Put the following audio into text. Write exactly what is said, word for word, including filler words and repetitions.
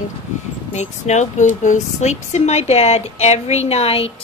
Makes no boo-boo, sleeps in my bed every night.